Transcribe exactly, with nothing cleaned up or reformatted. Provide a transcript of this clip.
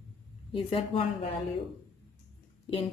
Z one value.